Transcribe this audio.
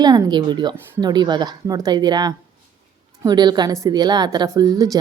ನನಗೆ ವಿಡಿಯೋ. ನೋಡಿ, ಇವಾಗ ನೋಡ್ತಾ ಇದ್ದೀರಾ, ವಿಡಿಯೋಲಿ ಕಾಣಿಸ್ತಿದೆಯಲ್ಲ, ಆ ಥರ ಫುಲ್ಲು ಜನ.